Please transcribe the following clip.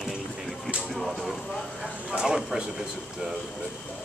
Anything if you don't go out there. How impressive is it that